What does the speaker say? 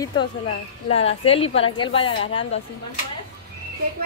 La Araceli para que él vaya agarrando así. ¿Cuánto es?